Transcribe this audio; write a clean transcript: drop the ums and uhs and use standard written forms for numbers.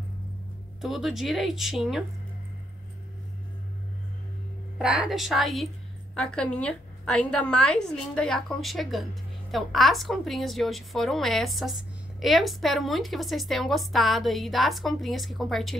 Tudo direitinho, pra deixar aí a caminha ainda mais linda e aconchegante. Então, as comprinhas de hoje foram essas. Eu espero muito que vocês tenham gostado aí das comprinhas que compartilhei.